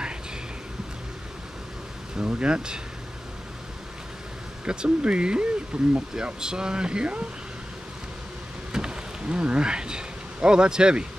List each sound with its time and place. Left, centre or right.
2.2 s speech: right
4.6 s speech: right
8.7 s a sound: right